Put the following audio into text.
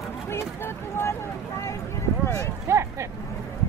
Please salute the one who inspires you to sing.